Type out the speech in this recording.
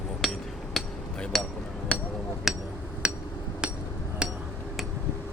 Bukid. May barko na naman, kabukid.